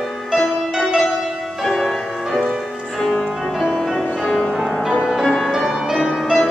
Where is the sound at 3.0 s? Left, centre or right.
Centre.